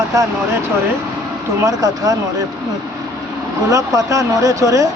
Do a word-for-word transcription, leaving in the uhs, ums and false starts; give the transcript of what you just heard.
পাতা নড়ে চড়ে তোমার কথা নড়ে, গোলাপ পাতা নড়ে চড়ে।